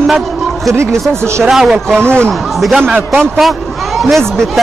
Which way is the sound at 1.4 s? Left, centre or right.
Centre.